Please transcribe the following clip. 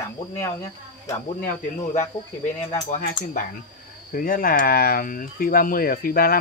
Giảm bút neo nhé, giảm bút neo tiếng nồi ba khúc thì bên em đang có hai phiên bản. Thứ nhất là phi 30 và phi 35.